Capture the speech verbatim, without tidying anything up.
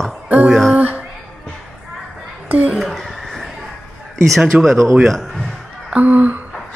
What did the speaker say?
欧元。呃，对。一千九百多欧元。嗯。